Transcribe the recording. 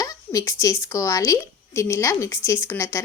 Mix చేసుకోవాలి. దీన్ని ఇలా మిక్స్ చేసుకున్న తర్వాత.